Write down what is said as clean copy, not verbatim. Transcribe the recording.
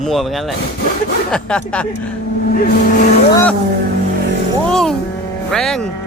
มั่วไปงั้นแหละ โอ้ โหแรง